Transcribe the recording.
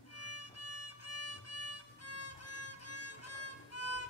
(no speech)